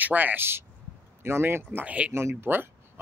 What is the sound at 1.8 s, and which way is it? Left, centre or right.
Speech, centre.